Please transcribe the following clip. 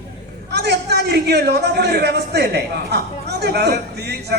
അത് എത്താതിരിക്കുമല്ലോ, അത് നമ്മുടെ ഒരു വ്യവസ്ഥയല്ലേ. അത് അല്ലാതെ തീ.